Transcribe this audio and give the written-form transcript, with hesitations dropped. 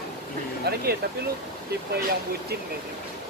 Kali tapi lu tipe yang bucin gak sih?